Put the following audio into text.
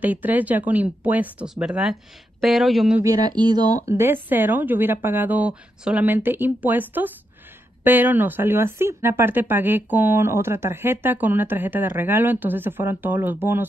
Ya con impuestos, ¿verdad? Pero yo me hubiera ido de cero, yo hubiera pagado solamente impuestos, pero no salió así. Aparte pagué con otra tarjeta, con una tarjeta de regalo, entonces se fueron todos los bonos.